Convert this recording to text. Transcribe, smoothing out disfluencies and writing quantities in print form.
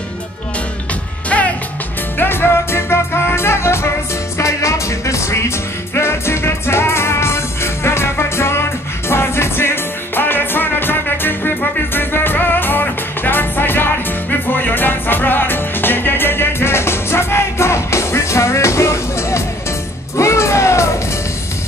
Hey, they lurk in the corners, skylark in the streets, flirt in the town. They never done positive. All the time I try making people business their own. Dance a yard before you dance abroad. Yeah, yeah, yeah, yeah, yeah. Jamaica, we carry good. Hooray!